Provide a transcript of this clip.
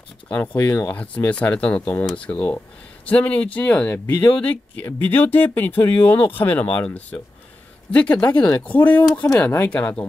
こういうのが発明されたんだと思うんですけど、ちなみにうちにはね、ビデオテープに撮る用のカメラもあるんですよ。だけどね、これ用のカメラないかなと。